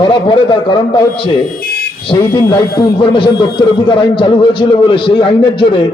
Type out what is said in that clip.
ধরা পড়ে তার কারণটা হচ্ছে সেই দিন right two information, তথ্যের অধিকার আইন চালু হয়েছিল বলে সেই আইনের জোরে।